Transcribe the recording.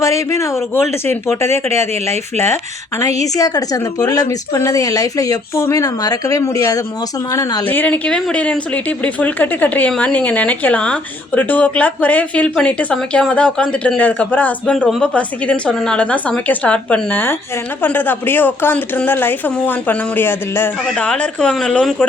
வரையுமே நான் ஒரு கோல்டு செயின் போட்டதே கிடையாது என் லைஃப்பில். ஆனால் ஈஸியாக கிடச்ச அந்த பொருளை மிஸ் பண்ணது என் லைஃப்பில் எப்போவுமே நான் மறக்கவே முடியாத மோசமான நாள். ஜீரணிக்கவே முடியலன்னு சொல்லிட்டு இப்படி ஃபுல் கட்டு கட்டுறியமான்னு நீங்கள் நினைக்கலாம். ஒரு 2 o'clock வரையே ஃபீல் பண்ணிவிட்டு சமைக்காம தான் உட்காந்துட்டு இருந்தேன். அதுக்கப்புறம் ஹஸ்பண்ட் ரொம்ப பசிக்குதுன்னு சொன்னனால தான் சமைக்க ஸ்டார்ட் பண்ணேன். வேறு என்ன பண்ணுறது, அப்படியே உட்காந்துட்டு இருந்தால் லைஃப்பை மூவ் ஆன் பண்ண முடியாதுல்ல. அவள் டாலருக்கு வாங்கின லோன் கூட.